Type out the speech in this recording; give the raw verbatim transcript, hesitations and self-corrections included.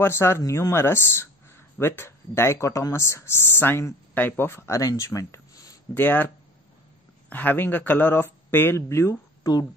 Flowers are numerous with dichotomous cyme type of arrangement. They are having a color of pale blue to